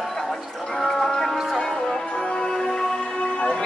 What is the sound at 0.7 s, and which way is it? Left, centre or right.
Music, centre.